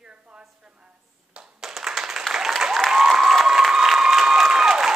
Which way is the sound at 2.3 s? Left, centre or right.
Centre.